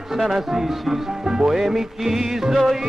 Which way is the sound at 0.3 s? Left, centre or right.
Centre.